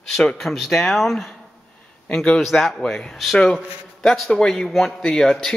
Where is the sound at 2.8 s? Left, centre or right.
Centre.